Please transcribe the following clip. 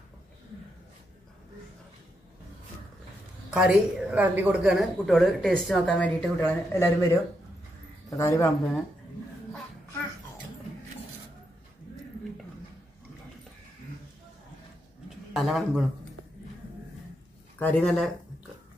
കറി വിളമ്പി കൊടുക്കുകയാണ്. കുട്ടികൾ ടേസ്റ്റ് നോക്കാൻ വേണ്ടിയിട്ട് കുട്ടികൾ എല്ലാവരും വരും. കറി വിളമ്പുകയാണ്. നല്ല വിളമ്പണം കറി നല്ല.